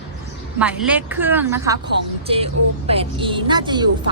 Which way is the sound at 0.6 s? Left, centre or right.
Centre.